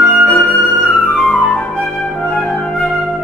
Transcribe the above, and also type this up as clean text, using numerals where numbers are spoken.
(no speech)